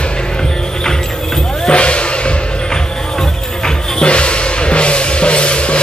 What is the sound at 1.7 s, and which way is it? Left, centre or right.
Music, left.